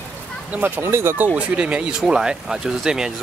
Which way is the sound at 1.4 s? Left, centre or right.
Right.